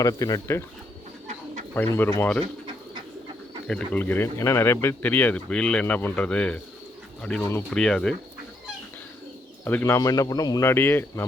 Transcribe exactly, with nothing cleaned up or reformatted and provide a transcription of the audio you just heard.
மரத்தை நட்டு பயன்பெறுமாறு கேட்டுக்கொள்கிறேன். ஏன்னா நிறைய பேருக்கு தெரியாது, வெயிலில் என்ன பண்ணுறது அப்படின்னு ஒன்றும் புரியாது. அதுக்கு நாம் என்ன பண்ணோம், முன்னாடியே நம்ம.